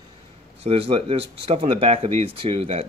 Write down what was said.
So there's stuff on the back of these too that